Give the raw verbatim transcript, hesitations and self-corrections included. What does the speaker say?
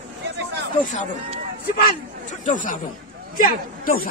Dong sa dong. Sipan. Dong sa dong. Dong sa.